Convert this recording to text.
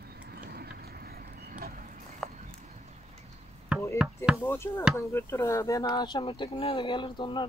O ettiğin boğaçalardan götür ha. Ben akşam ötekine de gelirdi onlar.